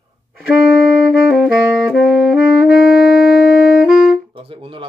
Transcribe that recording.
Entonces uno la